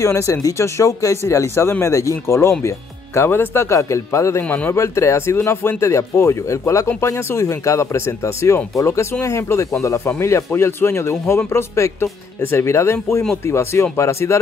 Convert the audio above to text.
En dicho showcase realizado en Medellín, Colombia. Cabe destacar que el padre de Emmanuel Beltré ha sido una fuente de apoyo, el cual acompaña a su hijo en cada presentación, por lo que es un ejemplo de cuando la familia apoya el sueño de un joven prospecto, le servirá de empuje y motivación para así dar